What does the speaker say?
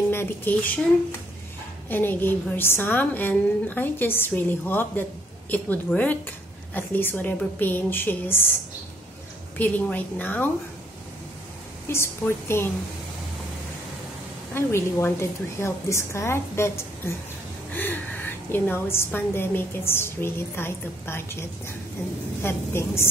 Medication, and I gave her some, and I just really hope that it would work. At least whatever pain she is feeling right now. This poor thing. I really wanted to help this cat, but you know, it's pandemic, it's really tight of budget and have things.